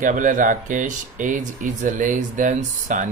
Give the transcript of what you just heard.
क्या बोला? Rakesh age is less than.